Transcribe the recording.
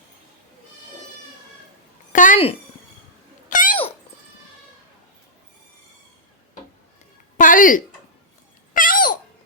கண். பல்.